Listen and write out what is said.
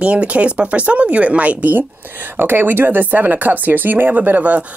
Being the case, but for some of you it might be. Okay, we do have the Seven of Cups here, so you may have a bit of a